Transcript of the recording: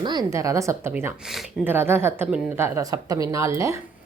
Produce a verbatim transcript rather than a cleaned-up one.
இந்த ரத சப்தமி தான். இந்த ரத சப்தமி சப்தமி நாளில்.